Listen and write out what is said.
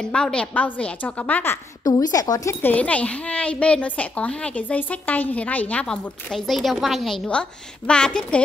Bao đẹp bao rẻ cho các bác ạ. Túi sẽ có thiết kế này, hai bên nó sẽ có hai cái dây xách tay như thế này nhá, và một cái dây đeo vai này nữa. Và thiết kế.